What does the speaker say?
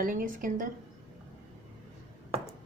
डालेंगे इसके अंदर।